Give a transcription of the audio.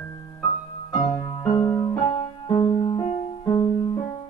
(no speech)